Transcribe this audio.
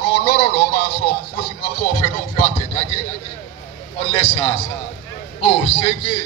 Ọlọ́rọ̀ lọ́ máa sọ, ó sì máa kọ́ ọ̀fẹ́ ló ba tẹ̀dá jẹ́ ọlẹ́sàn ó ṣègbè.